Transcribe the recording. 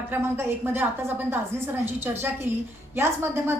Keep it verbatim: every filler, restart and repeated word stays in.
क्रमांक एक मध्ये आताच आपण ताजने सरांशी चर्चा केली. याच माध्यमात.